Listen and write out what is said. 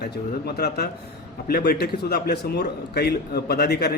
विरोधात. मात्र आता आपल्या बैठकीत सुद्धा आपल्यासमोर काही पदाधिकारी.